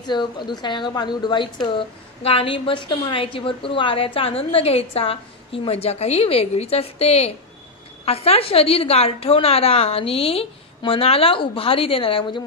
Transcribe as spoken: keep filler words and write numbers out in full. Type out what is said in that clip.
दुसऱ्या अंगावर पाणी उडवायचं, गाणी मस्त म्हणायची, भरपूर वाऱ्याचा आनंद घ्यायचा, ही मजा काही वेगळीच असते. असा शरीर गारठवणारा आणि मनाला उभारी देणारा, म्हणजे.